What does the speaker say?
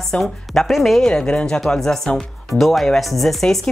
Da primeira grande atualização do iOS 16, que